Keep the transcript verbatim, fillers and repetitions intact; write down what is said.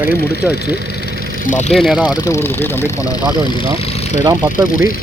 வேலையும் முடிச்சாச்சு. நம்ம அப்படியே நேராக அடுத்த ஊருக்கு போய் கம்ப்ளீட் பண்ண பார்க்க வேண்டியதான். ஸோ இதான் பத்தக்குடி.